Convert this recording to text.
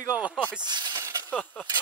이거 뭐, 씨.